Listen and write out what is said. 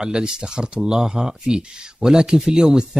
الذي استخرت الله فيه، ولكن في اليوم الثاني.